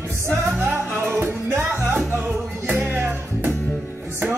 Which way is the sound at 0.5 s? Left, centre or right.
Right.